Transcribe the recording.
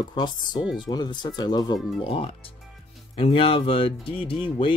Crossed Souls, one of the sets I love a lot. And we have a DD Wave.